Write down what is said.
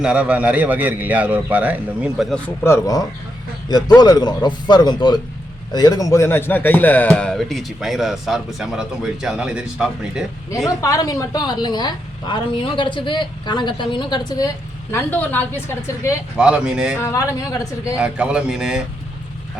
நிறைய வகை இருக்கு இல்லையா, அதில் ஒரு பாறை. இந்த மீன் பார்த்தீங்கன்னா சூப்பராக இருக்கும். இதை தோல் எடுக்கணும், ரஃப்பாக இருக்கும் தோல். அதை எடுக்கும்போது என்ன ஆச்சுன்னா கையில் வெட்டிக்கிச்சு, பயங்கர சார்பு, செம ரத்தம் போயிடுச்சு. அதனால இதை ஸ்டாப் பண்ணிட்டு வெறும் பாறை மீன் மட்டும் வரலங்க, பாறை மீனும் கிடச்சிது, கணங்கத்தா மீனும் கிடச்சிது, நண்டு ஒரு 4 பீஸ் கிடச்சிருக்கு, வாழை மீன், வாழை மீனும் கிடச்சிருக்கு, கவலை மீன்.